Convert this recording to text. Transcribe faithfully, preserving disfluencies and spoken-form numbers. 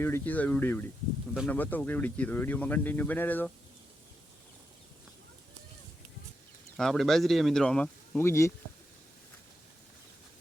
એવડી કીધો, એવડી એવડી. હું તમને બતાવું કે એવડી કીધો. વિડીયોમાં કન્ટિન્યુ બનાવી રહેજો. હા, આપણી બાજરી છે મિત્રો, આમાં ઉગી ગઈ.